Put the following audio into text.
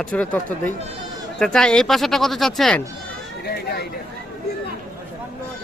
বাছুরের তথ্য দেই। চাচা, এই পাশেরটা কত চাচ্ছেন?